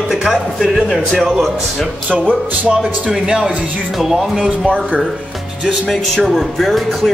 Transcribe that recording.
The cut and fit it in there and see how it looks. Yep. So what Slavek's doing now is he's using the long nose marker to just make sure we're very clear.